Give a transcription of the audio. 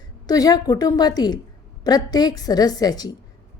तुझ्या कुटुंबातील प्रत्येक सदस्याची.